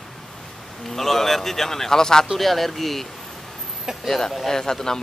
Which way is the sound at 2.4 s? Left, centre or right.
Centre.